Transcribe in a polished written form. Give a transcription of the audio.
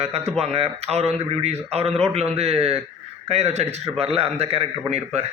கற்றுப்பாங்க. அவர் வந்து இப்படி இப்படி அவர் வந்து ரோட்டில் வந்து கயிறை வச்சு அடிச்சிட்டு இருப்பார்ல, அந்த கேரக்டர் பண்ணியிருப்பார்.